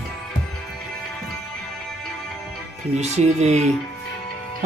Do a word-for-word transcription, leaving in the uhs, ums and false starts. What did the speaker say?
Can you see the